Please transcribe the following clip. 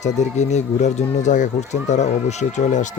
বাচ্চাদেরকে নিয়ে ঘোরার জন্য জায়গা খুঁজছেন তারা অবশ্যই চলে আসতে।